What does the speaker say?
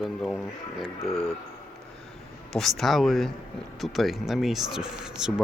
Będą jakby powstały tutaj na miejscu w.